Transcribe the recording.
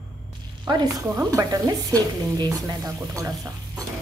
और इसको हम बटर में सेक लेंगे इस मैदा को थोड़ा सा।